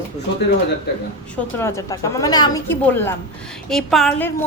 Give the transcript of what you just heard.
17,000 টাকা। 17,000 টাকা। মানে আমি কি বললাম, এই পার্লের।